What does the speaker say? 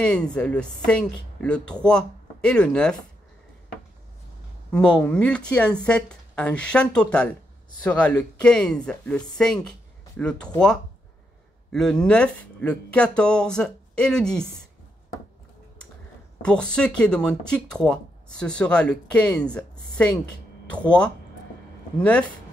15, le 5, le 3 et le 9. Mon multi en 7 en champ total sera le 15, le 5, le 3, le 9, le 14 et le 10. Pour ce qui est de mon tic 3, ce sera le 15, 5, 3, 9,